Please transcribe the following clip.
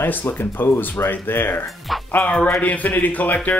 Nice looking pose right there. Alrighty, Infinity Collector,